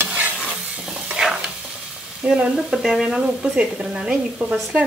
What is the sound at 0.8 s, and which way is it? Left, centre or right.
Stir, centre.